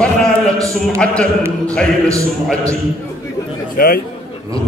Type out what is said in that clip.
Fanaalat sum'atan xayra sum'ati.